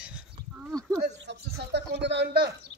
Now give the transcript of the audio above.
सबसे सस्ता कौन देता अंडा?